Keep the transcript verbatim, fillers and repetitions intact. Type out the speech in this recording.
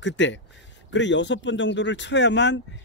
그때. 그래 여섯 번 정도를 쳐야만.